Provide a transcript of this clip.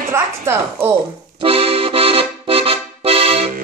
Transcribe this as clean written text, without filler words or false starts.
Traktor. Oh.